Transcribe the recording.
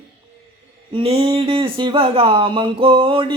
Need சிவகாமங்கோடி.